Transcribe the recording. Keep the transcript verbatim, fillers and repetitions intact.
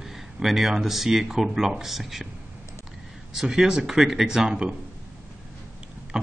when you're on the C A code block section. So here's a quick example. I'm